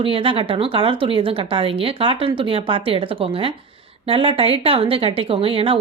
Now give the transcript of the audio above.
துணியை தான் கட்டணும், கலர் துணியை தான் கட்டாதீங்க. காட்டன் துணியை பார்த்து எடுத்துக்கோங்க. நல்லா டைட்டாக வந்து கட்டிக்கோங்க. ஏன்னா